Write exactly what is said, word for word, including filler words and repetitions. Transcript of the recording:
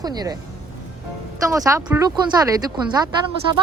콘이래. 어떤 거 사? Blue corn 사? Red corn 사? 다른 거 사봐?